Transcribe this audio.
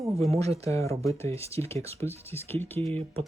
Ви можете робити стільки експозицій, скільки потрібно.